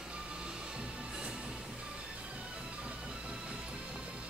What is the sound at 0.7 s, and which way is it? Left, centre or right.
Music, centre.